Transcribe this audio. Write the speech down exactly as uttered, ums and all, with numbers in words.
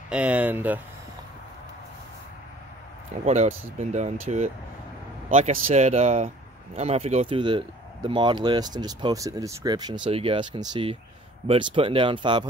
And uh, what else has been done to it? Like I said, uh, I'm gonna have to go through the, the mod list and just post it in the description so you guys can see. But it's putting down five hundred.